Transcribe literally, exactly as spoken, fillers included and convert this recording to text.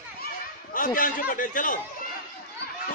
आओ प्यांशु पटेल, चलो।